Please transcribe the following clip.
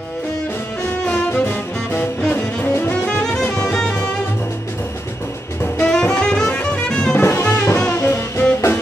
(no speech)